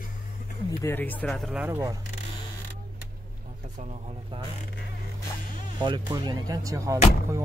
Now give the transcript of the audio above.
Video registratorlari bor. Orqa salon holatlari olib qo'yilgan ekan, chexol qo'yib.